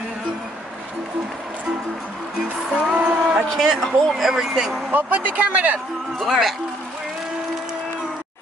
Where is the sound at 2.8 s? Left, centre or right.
Right.